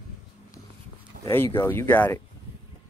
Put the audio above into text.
There you go. You got it.